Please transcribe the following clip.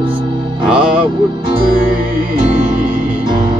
I would be.